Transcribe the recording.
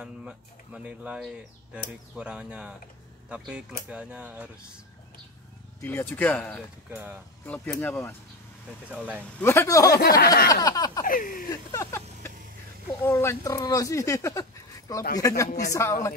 Menilai dari kekurangannya, tapi kelebihannya harus dilihat juga. Dilihat juga. Kelebihannya apa, Mas? Bisa oleng. Waduh. Kok oleng terus sih? Kelebihannya bisa oleng.